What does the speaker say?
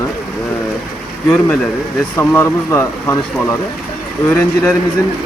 Görmeleri, ressamlarımızla tanışmaları, öğrencilerimizin